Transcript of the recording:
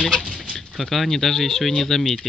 Пока они даже еще и не заметили.